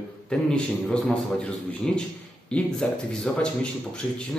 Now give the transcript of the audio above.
ten mięsień rozmasować, rozluźnić i zaktywizować mięsień po przeciwnej.